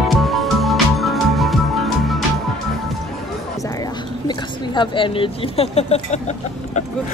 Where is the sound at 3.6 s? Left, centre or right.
Centre.